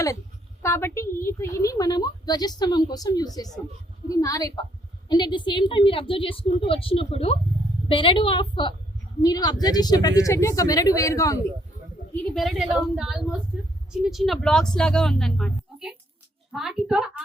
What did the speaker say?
కాబట్టి ఈ ట్రీని మనము ధ్వజస్తంభం కోసం యూజ్ చేస్తాం. ఇది నారేప. And at the same time మీరు అబ్జర్వ్ చేసుకుంటూ వచ్చినప్పుడు బెరడు ఆఫ్, మీరు అబ్జర్వ్ చేసిన ప్రతి చెట్టు యొక్క బెరడు వేరుగా ఉంది. ఇది బెరడు ఎలా ఉంది? ఆల్మోస్ట్ చిన్న చిన్న బ్లాక్స్ లాగా ఉందన్నమాట. ఓకే, వాటితో.